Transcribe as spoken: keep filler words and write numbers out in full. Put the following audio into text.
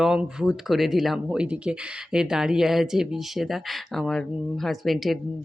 রং ভূত করে দিলাম। ওইদিকে এ দাঁড়িয়ে আছে বিশেদা, আমার হাজব্যান্ডের।